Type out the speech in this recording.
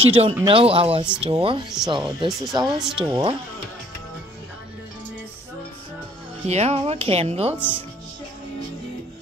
You don't know our store, so this is our store. Here are our candles.